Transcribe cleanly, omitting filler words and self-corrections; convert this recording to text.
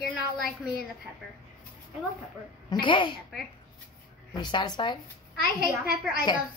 You're not like me and the pepper. I love pepper. Okay. I hate pepper. Are you satisfied? I hate pepper. I love.